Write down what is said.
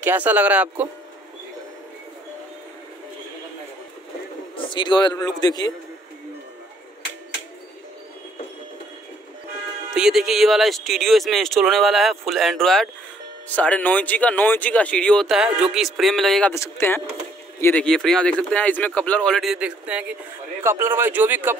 कैसा लग रहा है आपको? सीट का लुक देखिए। तो ये देखिए, ये वाला स्टूडियो इसमें इंस्टॉल होने वाला है, फुल एंड्रॉयड, 9.5 इंची का, 9 इंची का स्टूडियो होता है जो कि इस फ्रेम में लगेगा, आप देख सकते हैं। ये देखिए फ्रेम आप देख सकते हैं, इसमें कपलर ऑलरेडी देख सकते हैं कि कपलर भाई जो भी।